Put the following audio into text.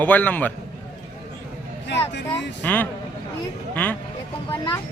Mobile number? 76 20 49.